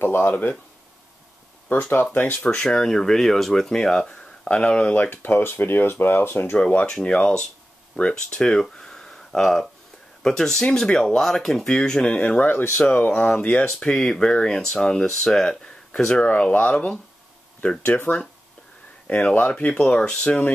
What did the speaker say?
A lot of it. First off, thanks for sharing your videos with me. I not only like to post videos, but I also enjoy watching y'all's rips too. But there seems to be a lot of confusion, and rightly so, on the SP variants on this set, because there are a lot of them. They're different, and a lot of people are assuming